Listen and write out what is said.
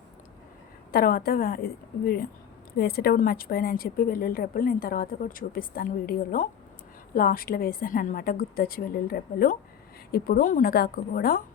తర్వాత వేసేటప్పుడు మర్చిపోయానని చెప్పి వెల్లుల్లి రెబ్బలు నేను తర్వాత కూడా చూపిస్తాను వీడియోలో. లాస్ట్లో వేసాను అనమాట గుర్తొచ్చి వెల్లుల్లి రెబ్బలు. ఇప్పుడు మునగాకు కూడా.